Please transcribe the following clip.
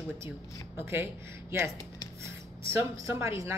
With you, okay? Yes, somebody's not.